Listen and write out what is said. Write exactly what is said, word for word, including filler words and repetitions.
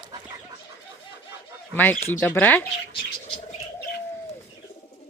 Majki, dobre?